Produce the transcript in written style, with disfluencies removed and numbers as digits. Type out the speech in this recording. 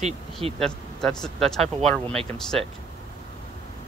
That type of water will make him sick.